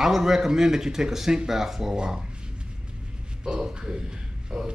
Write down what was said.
I would recommend that you take a sink bath for a while. Okay.